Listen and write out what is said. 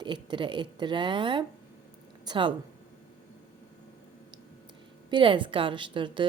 Etdirə-etdirə çalın. Biraz qarışdırdıq.